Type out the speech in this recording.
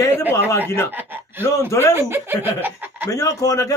Indi mwarwa ngina. Nontu riu, menya ukona.